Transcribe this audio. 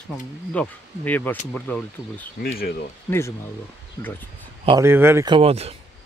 Dobro, nije baš u brdu, ali tu blizu. Niže dole. Niže malo dole, Đoćica. Ali je velika voda.